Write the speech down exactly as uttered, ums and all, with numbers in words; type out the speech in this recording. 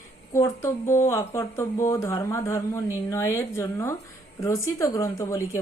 কর্তব্য অকর্তব্য, ধর্মাধর্ম নির্ণয়ের জন্য রচিত গ্রন্থাবলীকে।